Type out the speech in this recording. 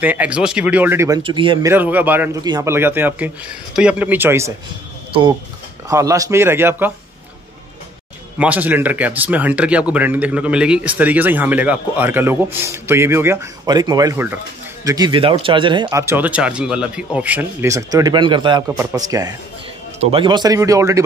Exhaust की video already बन चुकी है, मिरर होगा बार जो कि यहाँ पर लग जाते हैं आपके, तो ये अपनी अपनी चॉइस है। तो हाँ, लास्ट में ये रह गया आपका master cylinder cap, जिसमें हंटर की आपको ब्रांडिंग देखने को मिलेगी इस तरीके से। यहाँ मिलेगा आपको आर का लोगो, तो ये भी हो गया। और एक मोबाइल होल्डर जो कि विदाउट चार्जर है, आप चाहो तो चार्जिंग वाला भी ऑप्शन ले सकते हो, डिपेंड करता है आपका पर्पस क्या है। तो बाकी बहुत सारी वीडियो ऑलरेडी।